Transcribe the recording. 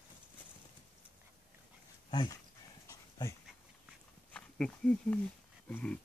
Hey. Hey.